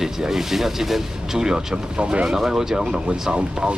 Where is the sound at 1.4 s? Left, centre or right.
Right.